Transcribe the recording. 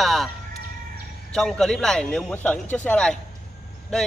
Trong clip này nếu muốn sở hữu chiếc xe này, đây.